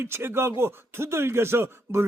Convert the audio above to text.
제거하고 두들겨서 물.